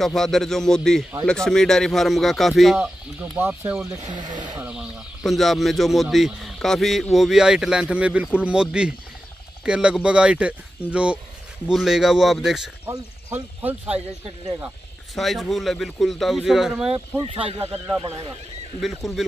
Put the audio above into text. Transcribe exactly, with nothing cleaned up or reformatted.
का फादर जो Modi Lakshmi dairy farm का काफी जो बाप से वो लक्ष्मी डेयरी फार्म का पंजाब में जो मोदी काफी वो भी हाइट लेंथ में बिल्कुल मोदी के लगभग हाइट जो बुल लेगा वो आप देख सकते। Full full full size है कटड़े का, साइज फुल है बिल्कुल ताऊ जी में फुल साइज का कटड़ा बनेगा। बिल्कुल बिल्कुल।